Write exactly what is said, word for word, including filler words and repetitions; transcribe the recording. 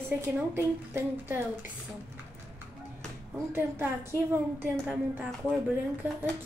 Esse aqui não tem tanta opção. Vamos tentar aqui, vamos tentar montar a cor branca aqui.